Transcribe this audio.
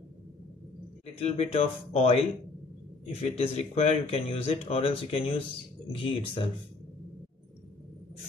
Little bit of oil, if it is required you can use it, or else you can use ghee itself.